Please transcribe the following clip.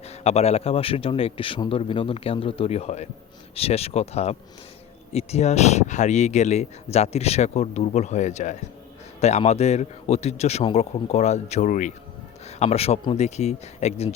আবার এলাকাবাসীর জন্য একটি সুন্দর বিনোদন কেন্দ্র তৈরি হয়। শেষ কথা, ইতিহাস হারিয়ে গেলে জাতির শেকড় দুর্বল হয়ে যায়। তাই আমাদের ঐতিহ্য সংরক্ষণ করা জরুরি। আমরা স্বপ্ন দেখি একদিন।